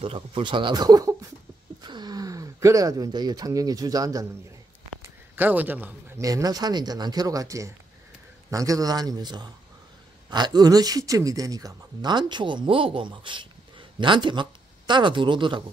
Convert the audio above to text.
더라고 불쌍하다고. 그래가지고 이제 이 창녕에 주저앉았는 거래. 그러고 이제 막 맨날 산에 이제 난캐로 갔지. 난캐도 다니면서 아 어느 시점이 되니까 막 난초고 뭐고 막 나한테 막 따라 들어오더라고.